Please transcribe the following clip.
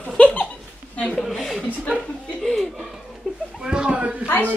Hi.